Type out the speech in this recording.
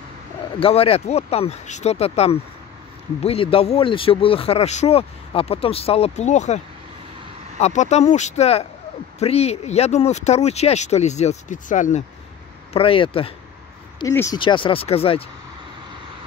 Говорят, вот там что-то там были довольны, все было хорошо, а потом стало плохо. А потому что я думаю, вторую часть, что ли, сделать специально про это. Или сейчас рассказать.